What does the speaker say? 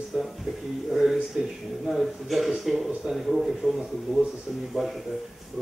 Такий реалістичний. Навіть взяти 100 останніх років, що в нас відбулося, самі бачите.